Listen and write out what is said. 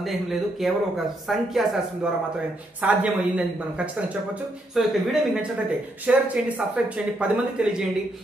సందేహం లేదు. కేవలం ఒక సంఖ్యాశాస్త్రం ద్వారా మాత్రమే సాధ్యమైందని మనం ఖచ్చితంగా చెప్పొచ్చు. సో ఈ యొక్క వీడియో మీకు నచ్చినట్లయితే షేర్ చేయండి, సబ్స్క్రైబ్ చేయండి, 10 మంది తెలియజేయండి.